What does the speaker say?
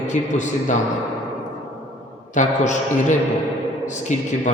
Які посідали, також і рибу, скільки.